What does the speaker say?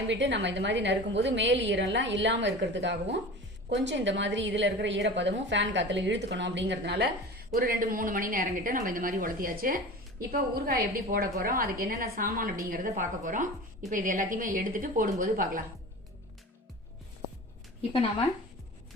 விட்டு நம்ம இந்த மாதிரி நறுக்கும்போது மேல் ஈரம்லாம் இல்லாமல் இருக்கிறதுக்காகவும் கொஞ்சம் இந்த மாதிரி இதில் இருக்கிற ஈரப்பதமும் ஃபேன் காற்றுல இழுத்துக்கணும் அப்படிங்கிறதுனால ஒரு 2-3 மணி நேரம் கிட்ட நம்ம இந்த மாதிரி உலர்த்தியாச்சு. இப்போ ஊறுகாய் எப்படி போட போகிறோம், அதுக்கு என்னென்ன சாமான் அப்படிங்கிறத பார்க்க போகிறோம். இப்போ இது எல்லாத்தையுமே எடுத்துட்டு போடும்போது பார்க்கலாம். இப்போ நாம